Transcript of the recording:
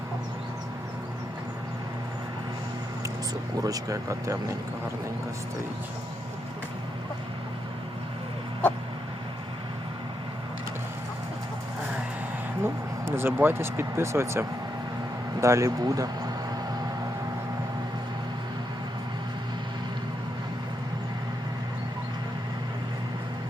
Ось курочка, яка темненька, гарненька стоїть. Ну, не забувайтесь підписуватися. Далі буде.